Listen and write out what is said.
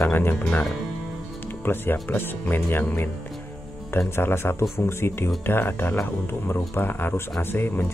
Tangan yang benar. Plus ya plus, min yang min. Dan salah satu fungsi dioda adalah untuk merubah arus AC menjadi